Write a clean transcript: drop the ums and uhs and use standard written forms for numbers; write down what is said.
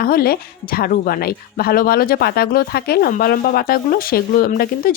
হলে ঝাড়ু বানাই। ভালো ভালো যে পাতাগুলো থাকে, লম্বা লম্বা পাতাগুলো, সেগুলো আমরা কিন্তু।